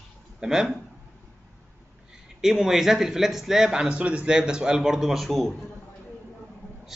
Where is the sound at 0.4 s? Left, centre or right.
Centre.